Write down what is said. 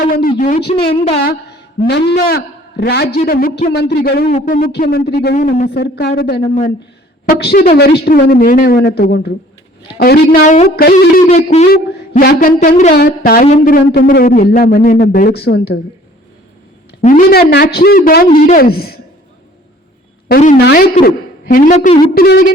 ಒಂದು ಯೋಜನೆಯಿಂದ ನಮ್ಮ ರಾಜ್ಯದ ಮುಖ್ಯಮಂತ್ರಿಗಳು, ಉಪಮುಖ್ಯಮಂತ್ರಿಗಳು, ನಮ್ಮ ಸರ್ಕಾರದ, ನಮ್ಮ ಪಕ್ಷದ ವರಿಷ್ಠರು ಒಂದು ನಿರ್ಣಯವನ್ನು ತಗೊಂಡ್ರು. ಅವ್ರಿಗೆ ನಾವು ಕೈ ಹಿಡಿಬೇಕು. ಯಾಕಂತಂದ್ರ ತಾಯಂದ್ರು ಅಂತಂದ್ರೆ ಅವ್ರು ಎಲ್ಲಾ ಮನೆಯನ್ನ ಬೆಳಗಿಸುವಂತವ್ರು. Women are natural born leaders. ಅವರು ನಾಯಕರು. ಹೆಣ್ಮಕ್ಳು ಹುಟ್ಟಿದೊಳಗೆ.